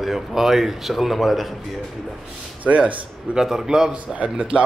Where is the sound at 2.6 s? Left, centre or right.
Right.